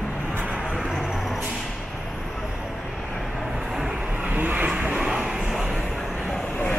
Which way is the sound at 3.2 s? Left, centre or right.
Centre.